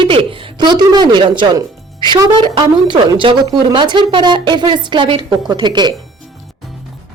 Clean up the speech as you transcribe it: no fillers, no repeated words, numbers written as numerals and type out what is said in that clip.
প্রতিমা নিরঞ্জন। সবার আমন্ত্রণ জগৎপুর মাঝারপাড়া এভারেস্ট ক্লাবের পক্ষ থেকে।